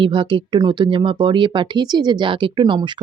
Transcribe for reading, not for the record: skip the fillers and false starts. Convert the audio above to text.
ইভাকে একটু নতুন জামা পরিয়ে পাঠিয়েছি যে যাক একটু নমস্কার।